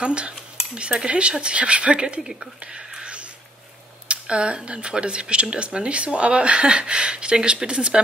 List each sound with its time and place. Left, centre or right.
0.0 s speech: right
2.6 s whispering: centre
4.1 s speech: right